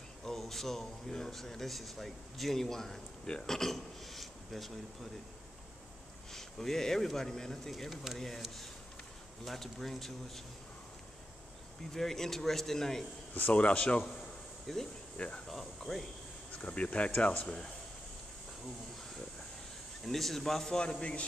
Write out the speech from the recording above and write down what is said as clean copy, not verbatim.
Old soul, you know what I'm saying? That's just like genuine. Yeah. The best way to put it. But yeah, everybody, man, I think everybody has a lot to bring to it. So be very interesting night. It's a sold out show. Is it? Yeah. Oh, great. It's gonna be a packed house, man. Cool. Yeah. And this is by far the biggest